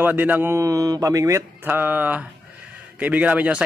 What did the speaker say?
Din ng pamingwit. Kaibigan namin dyan sa